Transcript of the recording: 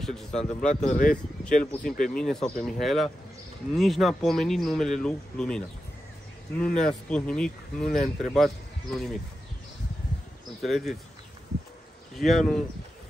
Ce s-a întâmplat în rest, cel puțin pe mine sau pe Mihaela, nici n-a pomenit numele lui Lumina. Nu ne-a spus nimic, nu ne-a întrebat, nu nimic. Înțelegeți? Jianu.